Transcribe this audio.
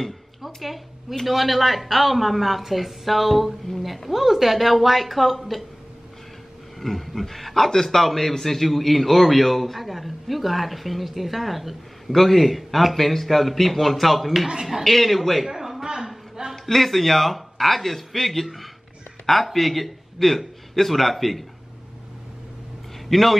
Okay, we doing it like, oh, my mouth tastes so, what was that? That white coat? I just thought maybe since you were eating Oreos. You gonna have to finish this. I gotta. Go ahead. I'll finish because the people want to talk to me anyway. Listen, y'all. I figured this. This is what I figured. You know.